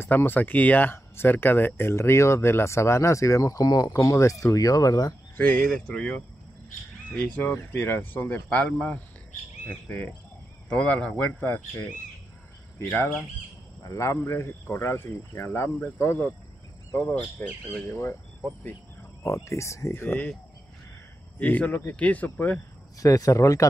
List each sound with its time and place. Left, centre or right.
0.0 s speech: left
5.4 s speech: left
7.5 s speech: left
8.5 s speech: centre
12.7 s speech: left
17.1 s speech: centre
19.2 s speech: left
21.4 s speech: centre
22.9 s speech: left